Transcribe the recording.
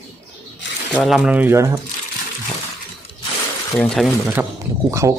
ก็ลำเหลือนะครับ ก็ยังใช้ไม่หมดนะครับคลุกเคล้า